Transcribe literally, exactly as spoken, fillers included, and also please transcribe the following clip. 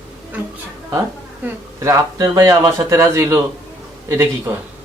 আচ্ছা। হ্যাঁ, হুম। তাহলে আপনার ভাই আমার সাথে রাজি হইলো, এটা কি কয়?